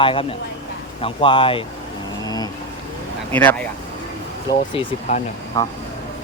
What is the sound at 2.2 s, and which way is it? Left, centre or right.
Vehicle, centre.